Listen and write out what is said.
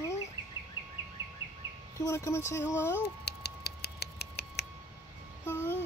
Do you want to come and say hello? Huh?